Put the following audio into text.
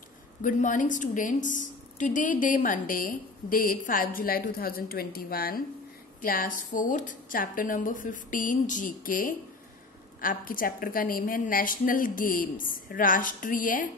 Good morning students. Today day Monday, date 5 July 2021, class 4th, chapter number 15 GK। आपके chapter का name है national games, राष्ट्रीय।